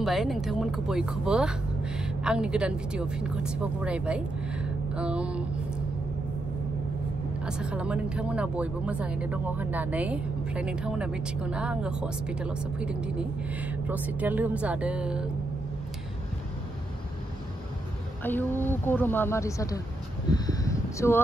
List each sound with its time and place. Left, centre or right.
0.0 s speech: centre
7.4 s speech: centre
18.2 s speech: centre
20.4 s a sound: centre